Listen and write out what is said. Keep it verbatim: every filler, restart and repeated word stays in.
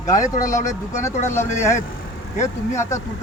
गाळे तोडायला लावले, दुकानं तोडायला लावलेली आहेत. हे तुम्ही आता तूर्त.